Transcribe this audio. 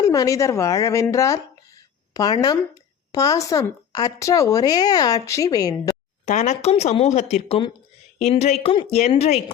மனிதர் வாழவென்றால் பணம் பாசம் அற்ற ஒரே ஆட்சி வேண்டும். தனக்கும் சமூகத்திற்கும் இன்றைக்கும் என்றைக்கும்.